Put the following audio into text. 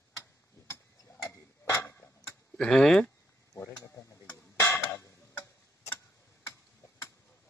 ഏ?